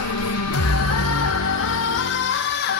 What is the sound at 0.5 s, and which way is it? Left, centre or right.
Music, left.